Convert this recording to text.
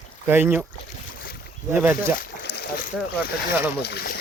കഴിഞ്ഞു. ഇനി വെജ. അടുത്ത വട്ടത്തിൽ കാണാൻ നമുക്ക്.